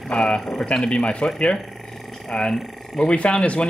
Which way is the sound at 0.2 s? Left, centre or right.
Centre.